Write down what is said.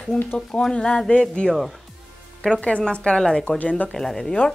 Junto con la de Dior. Creo que es más cara la de Koh Gen Do que la de Dior.